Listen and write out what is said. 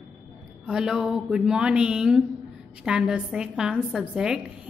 Hello, good morning. Standard second, subject.